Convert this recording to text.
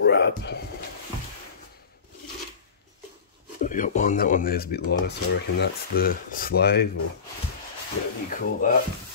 Wrap. We got one, that one there's a bit lighter, so I reckon that's the slave, or whatever you call that.